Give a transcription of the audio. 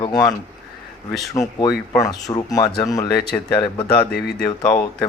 ભગવાન વિષ્ણુ કોઈ પણ સ્વરૂપમાં જન્મ લે છે ત્યારે બધા દેવી દેવતાઓ.